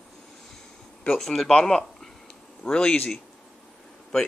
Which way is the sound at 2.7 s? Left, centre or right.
Left.